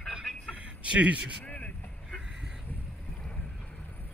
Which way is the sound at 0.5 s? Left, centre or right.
Right.